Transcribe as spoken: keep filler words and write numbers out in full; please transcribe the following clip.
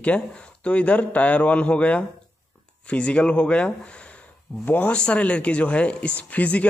है, तो इधर टायर वन हो गया, फिजिकल हो गया। बहुत सारे लड़के जो है इस फिजिकल।